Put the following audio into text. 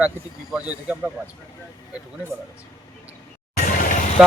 প্রাকৃতিক বিপর্যয় থেকে আমরা বাঁচব, এটুকুনি বলার আছে।